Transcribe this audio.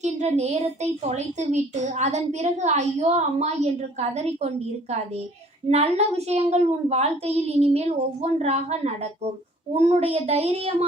நேரத்தை தொலைத்துவிட்டு அதன் பிறகு ஐயோ அம்மா என்று கதறிக்கொண்டிருக்காதே. நல்ல விஷயங்கள் உன் வாழ்க்கையில் இனிமேல் ஒவ்வொன்றாக நடக்கும். உன்னுடைய தைரியமான.